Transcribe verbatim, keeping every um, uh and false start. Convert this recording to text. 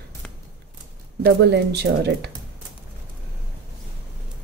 Double ensure it.